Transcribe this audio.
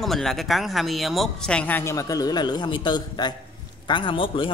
Của mình là cái cán 21 cm ha, nhưng mà cái lưỡi là lưỡi 24. Đây, cán 21 lưỡi.